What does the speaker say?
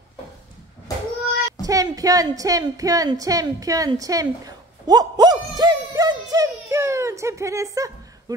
챔피언, 챔피언, 챔피언, 오, 오, 챔피언, 챔피언, 챔피언 했어?